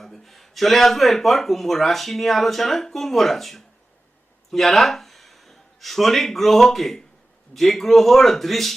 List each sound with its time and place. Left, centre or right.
0.0 s a man's voice: centre